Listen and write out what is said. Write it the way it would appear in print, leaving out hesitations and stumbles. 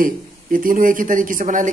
ये तीनों एक ही तरीके से बनाए।